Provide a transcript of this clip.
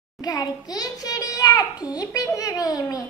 घर की चिड़िया थी पिंजरे में।